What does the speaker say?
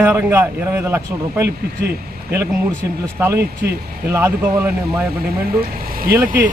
పరిహారంగా 25 లక్షల రూపాయలు ఇప్పించి వీళ్ళకి 3 సెంట్ల స్థలం ఇచ్చి వీళ్ళు ఆదుకోవాలని మా యొక్క డిమాండు. వీళ్ళకి.